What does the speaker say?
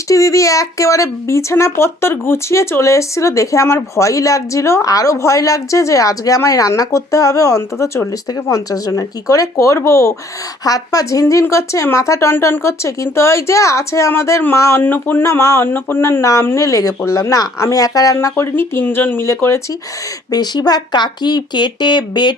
দিদি একেবারে বিছানাপত্তর গুছিয়ে চলে এসেছিলো, দেখে আমার ভয়ই লাগছিল, আরও ভয় লাগছে যে আজকে আমায় রান্না করতে হবে অন্তত 40 থেকে 50 জনের, কী করে করব। হাত পা ঝিনঝিন করছে, মাথা টনটন করছে, কিন্তু ওই যে আছে আমাদের মা অন্নপূর্ণা, মা অন্নপূর্ণার নাম নিয়ে লেগে পড়লাম। না, আমি একা রান্না করিনি, তিনজন মিলে করেছি। বেশিরভাগ কাকি কেটে বেটে।